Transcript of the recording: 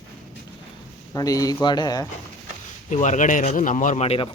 ನೋಡಿ, ಈ ಗೋಡೆ ಈ ಹೊರಗಡೆ ಇರೋದು ನಮ್ಮವ್ರು ಮಾಡಿರೋ.